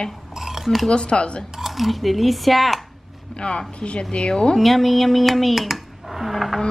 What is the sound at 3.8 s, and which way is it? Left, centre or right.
Speech, left.